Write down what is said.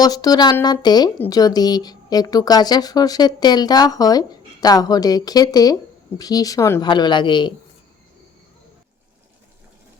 পোস্ত রান্নাতে যদি একটু কাঁচা সর্ষের তেল দেওয়া হয় তাহলে খেতে ভীষণ ভালো লাগে।